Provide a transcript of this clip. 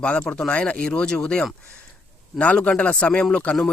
బాధపడుతున్న ఆయన ఈ రోజు ఉదయం 4 గంటల సమయంలో కన్నుమూశారు.